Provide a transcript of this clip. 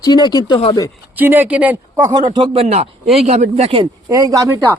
চিনে কিনতে হবে, চিনে কিনেন, কখনো ঠকবেন না। এই গাভীটা দেখেন, এই গাভীটা।